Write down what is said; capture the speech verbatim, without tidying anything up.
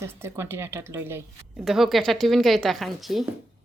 আস্তে কন্টেনারটা লইলাই। দেখো, একটা টিফিন গাড়ি তা খানছি।